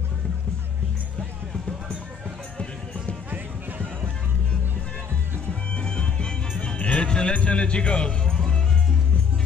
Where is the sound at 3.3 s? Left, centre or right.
Right.